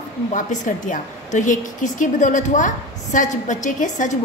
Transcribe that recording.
वापस कर दिया। तो ये किसकी बदौलत हुआ? सच, बच्चे के सच।